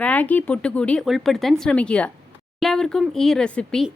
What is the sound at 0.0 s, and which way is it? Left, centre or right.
A woman's voice, centre.